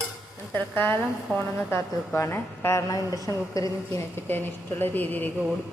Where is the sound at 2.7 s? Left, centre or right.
Left.